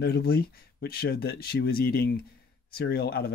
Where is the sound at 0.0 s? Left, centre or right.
Left.